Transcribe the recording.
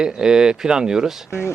Planlıyoruz.